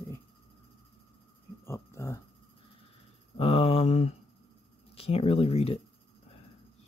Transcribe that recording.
Up the can't really read it.